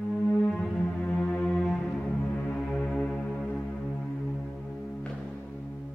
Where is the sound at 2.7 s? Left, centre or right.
Centre.